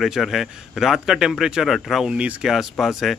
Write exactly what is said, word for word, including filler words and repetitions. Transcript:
है। रात का टेम्परेचर अठारह उन्नीस के आसपास है।